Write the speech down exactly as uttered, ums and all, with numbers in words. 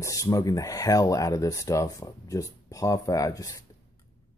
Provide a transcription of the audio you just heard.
Smoking the hell out of this stuff. Just puff, I just...